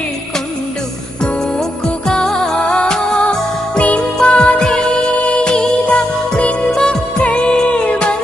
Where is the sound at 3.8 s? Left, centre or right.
Left.